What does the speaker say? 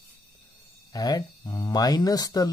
and minus the